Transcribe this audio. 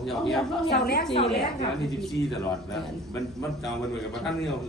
เช้าแลง เช้าแลงค่ะ วันที่ 14 ตลอดนะ มันเอามันเหมือนกับประทันนี่เอา